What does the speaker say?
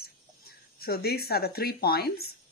So these are the 3 points.